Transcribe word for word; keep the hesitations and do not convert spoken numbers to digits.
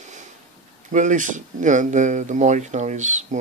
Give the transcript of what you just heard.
But at least, you know, the, the mic now is more.